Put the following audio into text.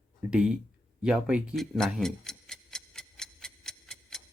D यापैकी नाही.